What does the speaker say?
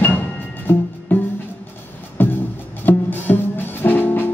(no speech)